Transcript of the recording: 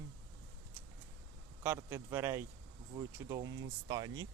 Карти дверей в чудовому стані.